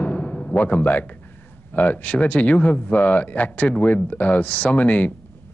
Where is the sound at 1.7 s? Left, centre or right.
Left.